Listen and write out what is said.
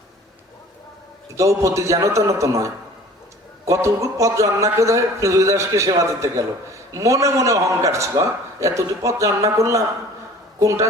দ্রৌপদী যেন তেন তো নয়, কতটুকু পদ রান্না করে হরিদাসকে সেবা দিতে গেল। মনে মনে অহংকার ছিল, এতটুকু পদ রান্না করলাম, কোনটা।